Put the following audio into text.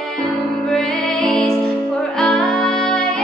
Embrace, for I.